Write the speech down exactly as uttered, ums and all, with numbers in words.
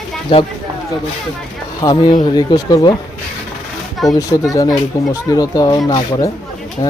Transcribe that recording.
যাক, আমি রিকোয়েস্ট করব ভবিষ্যতে যেন এরকম অশ্লীলতা না করে। হ্যাঁ।